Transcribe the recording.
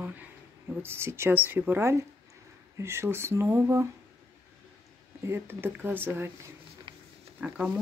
И вот сейчас февраль, решил снова это доказать. А кому